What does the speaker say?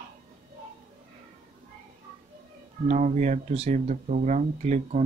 Now we have to save the program. Click on